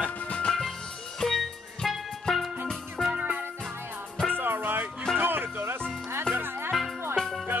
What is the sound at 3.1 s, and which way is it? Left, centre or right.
Music, right.